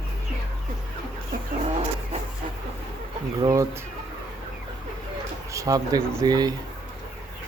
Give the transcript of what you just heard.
Growth সব দিক দিয়েই।